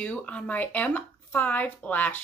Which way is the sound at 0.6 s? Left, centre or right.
Left.